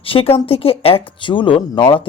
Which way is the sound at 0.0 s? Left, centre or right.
Left.